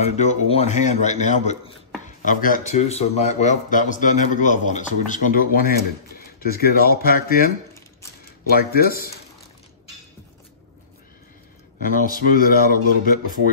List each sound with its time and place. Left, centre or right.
0.0 s a man's voice: left
11.8 s a man's voice: left